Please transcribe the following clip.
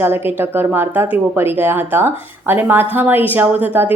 ચાલકે ટક્કર મારતા તેઓ પડી ગયા હતા અને માથામાં ઈજાઓ થતા.